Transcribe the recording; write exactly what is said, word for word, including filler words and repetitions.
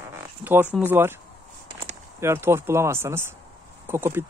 Torfumuz var. Eğer torf bulamazsanız kokopit.